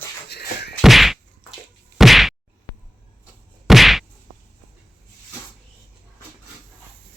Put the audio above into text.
(no speech)